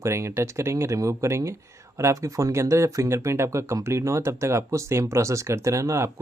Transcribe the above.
करेंगे, टच करेंगे, रिमूव करेंगे और आपके फ़ोन के अंदर जब फिंगरप्रिंट आपका कंप्लीट ना हो तब तक आपको सेम प्रोसेस करते रहना और आपको।